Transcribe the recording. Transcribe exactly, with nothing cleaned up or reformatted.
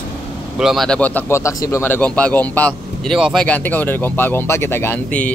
Belum ada botak-botak sih, belum ada gompal-gompal. Jadi Ko Fai ganti kalau udah gompal-gompal kita ganti.